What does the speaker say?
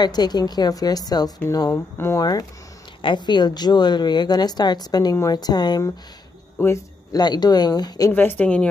Taking care of yourself no more. I feel jewelry. You're going to start spending more time with, like, investing in your